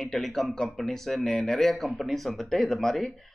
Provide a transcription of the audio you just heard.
Telecom companies, நிறைய companies வந்துட்டு இது மாதிரி.